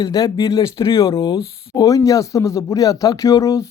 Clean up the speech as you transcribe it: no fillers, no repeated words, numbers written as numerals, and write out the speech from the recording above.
Birleştiriyoruz. Boyun yastığımızı buraya takıyoruz.